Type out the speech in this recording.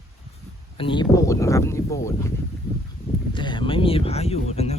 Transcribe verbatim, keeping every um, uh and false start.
อันนี้โบสถ์นะครับนี่โบสถ์ แต่ไม่มีพระอยู่แล้วนะ